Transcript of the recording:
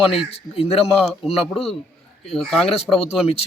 అని ఇందిరమ్మ ఉన్నప్పుడు కాంగ్రెస్ ప్రభుత్వం ఇచ్చి.